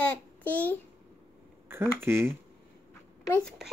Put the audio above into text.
Cookie.